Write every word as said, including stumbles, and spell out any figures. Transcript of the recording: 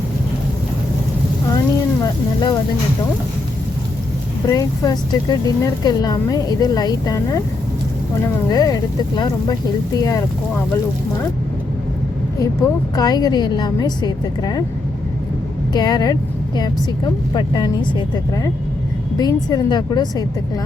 Onion வ நல்லா வதங்கட்டும். பிரேக்ஃபாஸ்ட்டுக்கு, டின்னருக்கு எல்லாமே இது லைட்டான உணவுங்க, எடுத்துக்கலாம். ரொம்ப ஹெல்த்தியாக இருக்கும் அவல் உப்புமா. இப்போது காய்கறி எல்லாமே சேர்த்துக்கிறேன். கேரட், கேப்சிகம், பட்டாணி சேர்த்துக்கிறேன். பீன்ஸ் இருந்தால் கூட சேர்த்துக்கலாம்.